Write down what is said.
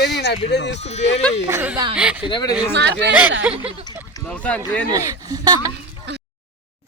నా బిడ్డ తీసుకుంటే, చిన్న బిడ్డ తీసుకుంటే దర్శనం చేయని.